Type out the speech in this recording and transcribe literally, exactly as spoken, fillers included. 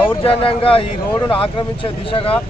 దౌర్జన్యంగా ఈ రోడ్డును ఆక్రమించే దిశగా.